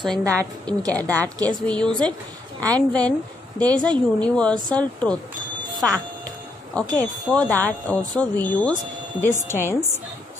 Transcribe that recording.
So in that case we use it. And when there is a universal truth, fact, okay, for that also we use this tense.